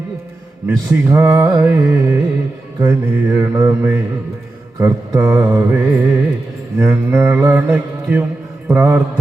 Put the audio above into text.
മിശിഹായേ കനിയണമേ. കർത്താവേ, ഞങ്ങളണയ്ക്കും പ്രാർത്ഥന.